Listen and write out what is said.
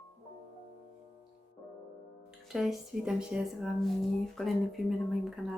Cześć, witam się z Wami w kolejnym filmie na moim kanale.